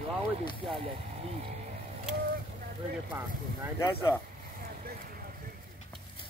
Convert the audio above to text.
The one wey dey see am like leaf wey dey pan so na. Yes, sir.